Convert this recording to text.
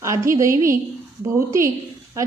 आधिदैविक, भौतिक.